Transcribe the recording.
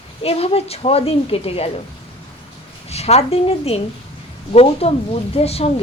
এভাবে 6 দিন কেটে গেল। 7 দিনের দিন গৌতম বুদ্ধের সঙ্গে।